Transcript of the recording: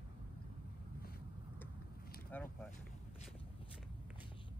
That'll putt.